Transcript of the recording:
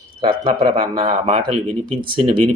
రత్నప్రభ అన్న ఆ మాటలు.